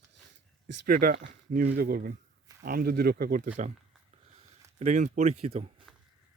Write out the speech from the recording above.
স্প্রেটা নিয়মিত করবেন আম যদি রক্ষা করতে চান। এটা কিন্তু পরীক্ষিত।